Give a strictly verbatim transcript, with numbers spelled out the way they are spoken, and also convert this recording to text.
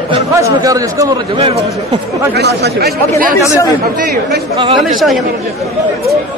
خشمك يا رجل، قم الرجل ما يعرف. Okay, let me show him. Let me show him.